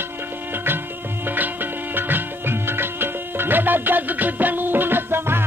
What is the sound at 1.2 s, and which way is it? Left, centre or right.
Music, right.